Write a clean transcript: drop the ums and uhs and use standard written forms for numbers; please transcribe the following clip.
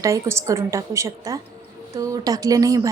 कुस्करून टाकू शकता. तो टाकल्यानेही.